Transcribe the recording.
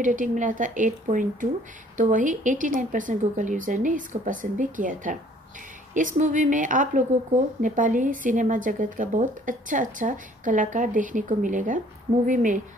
Rating मिला था 8.2, तो वही 89% गूगल यूज़र ने इसको पसंद भी किया था। इस मूवी में आप लोगों को नेपाली सिनेमा जगत का बहुत अच्छा अच्छा कलाकार देखने को मिलेगा। मूवी में।